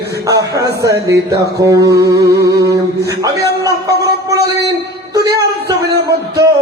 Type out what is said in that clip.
আহসানি তাকওয়িম। আমি আল্লাহ পাক রব্বুল আলামিন দুনিয়ার জমিনের মধ্যে।